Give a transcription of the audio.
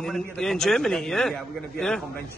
In Germany, yeah. Yeah, we're going to be at the convention.